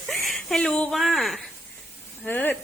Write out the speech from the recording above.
ให้รู้ว่า เออ